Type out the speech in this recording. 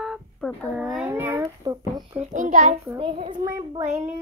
And guys, this is my brand new.